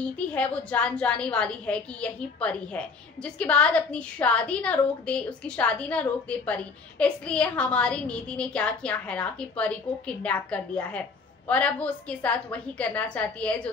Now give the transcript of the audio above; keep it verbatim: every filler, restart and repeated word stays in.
नीति है वो जान जाने वाली है कि यही परी है, जिसके बाद अपनी शादी ना रोक दे, उसकी शादी ना रोक दे परी, इसलिए हमारी नीति ने क्या किया है ना कि परी को किडनैप कर लिया है और अब वो उसके साथ वही करना चाहती है जो।